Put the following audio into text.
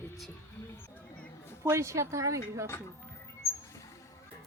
দিচ্ছি। পরিষ্কার থাকা নাকি সবসময়।